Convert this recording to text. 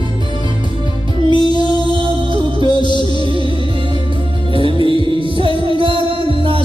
미역국 대신 애미 생각나.